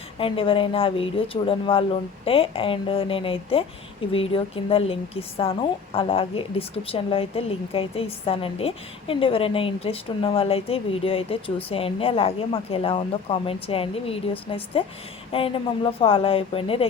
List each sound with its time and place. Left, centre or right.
0.2 s a woman's voice: left